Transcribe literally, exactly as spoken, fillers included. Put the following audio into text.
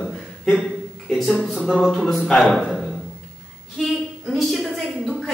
हे याच्या संदर्भात थोडंसं काय वाटतं आपल्याला? ही निश्चितच एक दुःख.